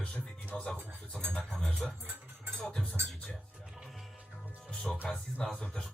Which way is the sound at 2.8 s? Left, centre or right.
Left.